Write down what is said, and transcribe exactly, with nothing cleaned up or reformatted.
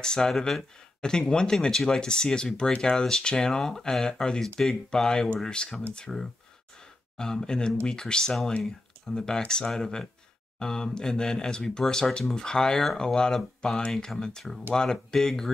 Side of it. I think one thing that you like to see as we break out of this channel uh, are these big buy orders coming through, um, and then weaker selling on the back side of it. Um, and then as we start to move higher, a lot of buying coming through, a lot of big